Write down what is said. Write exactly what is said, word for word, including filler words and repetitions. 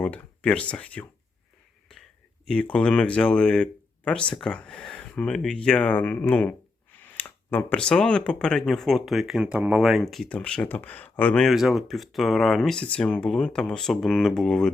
Перса хотів. І коли ми взяли персика, ми, я, ну, нам присилали попереднє фото, як він там маленький, там ще там. Але ми його взяли півтора місяці, йому було, він там особо не було видно.